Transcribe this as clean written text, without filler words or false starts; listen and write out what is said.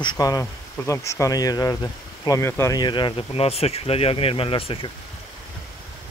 Puşkanın, buradan Puşkanın yerləridir, pulemyotların yerləridir. Bunları söküblər, yəqin ermənilər söküb.